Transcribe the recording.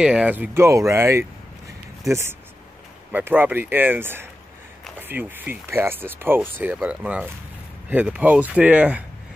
As we go, right? This, my property ends a few feet past this post here, but I'm gonna hit the post here.